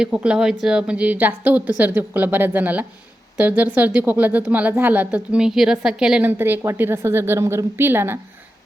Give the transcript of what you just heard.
खोकला व्हायचं म्हणजे जास्त होतं सर्दी खोकला बऱ्याच जणाला. तर जर सर्दी खोकला जर तुम्हाला झाला तर तुम्ही ही रस्सा केल्यानंतर एक वाटी रस्सा जर गरम गरम पिला ना.